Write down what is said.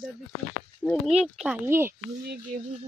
ये क्या ये? ये गेहूं।